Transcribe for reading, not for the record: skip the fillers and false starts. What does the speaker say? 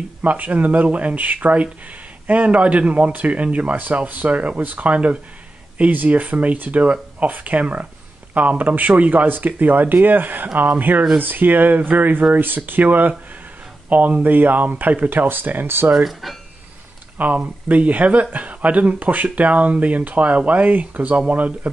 Much in the middle and straight, and I didn't want to injure myself, so it was kind of easier for me to do it off camera. But I'm sure you guys get the idea. Here it is here, very, very secure on the paper towel stand. So there you have it. I didn't push it down the entire way because I wanted a